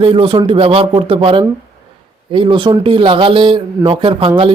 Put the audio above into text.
এই লোশনটি ব্যবহার করতে পারেন। এই লোশনটি লাগালে নখের ফাঙ্গাল।